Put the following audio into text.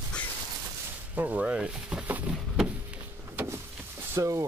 All right. So